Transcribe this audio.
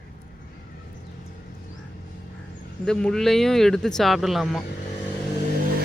இந்த முள்ளையும் எடுத்து சாப்பிடலாமா.